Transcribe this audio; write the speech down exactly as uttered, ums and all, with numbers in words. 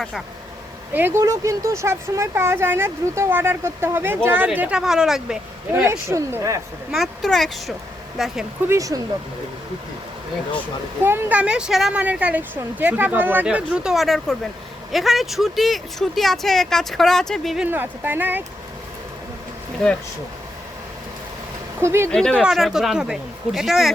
টাকা। এগুলো কিন্তু সব সময় পাওয়া যায় না, দ্রুত অর্ডার করতে হবে যার যেটা ভালো লাগবে। অনেক সুন্দর, মাত্র একশো। দেখেন খুবই সুন্দর, কম দামে সেরা মানের কালেকশন। যেটা ভালো লাগবে দ্রুত অর্ডার করবেন। এখানে ছুটি সুতি আছে, কাজ করা আছে, বিভিন্ন আছে, তাই না? এটা একশো। খুবই দ্রুত অর্ডার করতে হবে। এটাও।